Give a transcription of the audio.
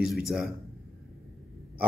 With her.